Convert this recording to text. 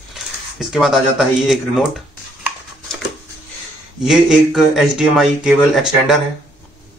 इसके बाद आ जाता है ये एक रिमोट, ये एक HDMI cable extender है।